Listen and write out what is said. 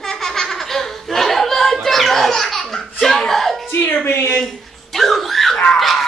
Don't look, don't look, don't look. Cheater, man.